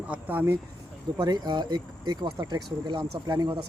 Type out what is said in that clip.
आत्ता आम्ही दुपारी 1 वाजता ट्रेक सुरू केला. आमचा प्लॅनिंग होता.